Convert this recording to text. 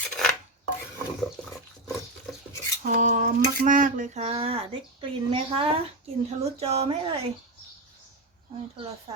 หอมมาก ๆ เลยค่ะ ได้กลิ่นไหมคะกลิ่นทะลุจอไหมเอ่ย โทรศัพท์